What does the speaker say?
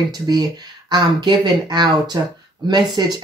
To be giving out a message.